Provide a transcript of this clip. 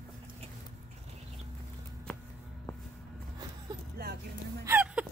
Vlogger na naman.